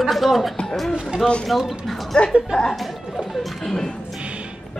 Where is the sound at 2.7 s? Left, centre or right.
Centre.